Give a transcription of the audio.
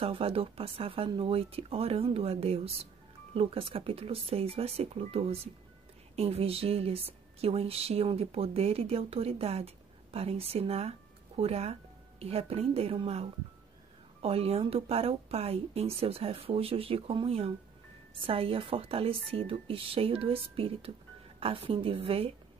Salvador passava a noite orando a Deus. Lucas capítulo 6, versículo 12. Em vigílias que o enchiam de poder e de autoridade para ensinar, curar e repreender o mal. Olhando para o Pai em seus refúgios de comunhão, saía fortalecido e cheio do Espírito, a fim de ver